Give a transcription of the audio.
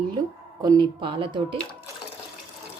నీళ్ళు, కొన్ని పాలతోటి.